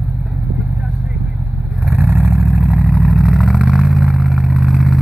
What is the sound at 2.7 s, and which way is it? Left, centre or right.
Vehicle, centre.